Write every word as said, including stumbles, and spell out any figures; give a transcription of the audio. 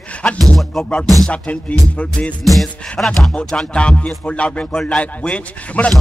And don't go around chatting people business. And I talk about John Tom face full of wrinkle like witch. But I